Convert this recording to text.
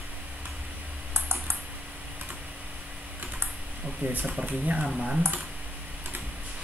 Oke, sepertinya aman.